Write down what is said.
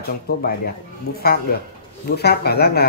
Trong top bài đẹp, bút pháp được. Bút pháp cảm giác là.